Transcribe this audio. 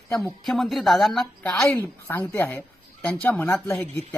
त्या मुख्यमंत्री दादांना काय सांगते आहे, त्यांच्या मनातलं हे गीत.